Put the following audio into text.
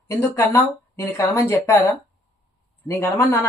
ఎందుకు కన్నావు? నేను కనమని చెప్పారా? నేను కనమన్నానా?